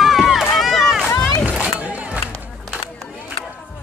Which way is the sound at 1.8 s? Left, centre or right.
Right.